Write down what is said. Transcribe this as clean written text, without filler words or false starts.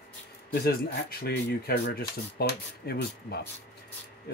This isn't actually a UK registered bike. It was, well,